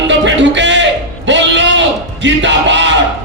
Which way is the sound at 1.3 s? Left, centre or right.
Right.